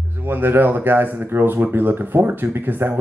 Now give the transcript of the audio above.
Is the one that all the guys and the girls would be looking forward to, because that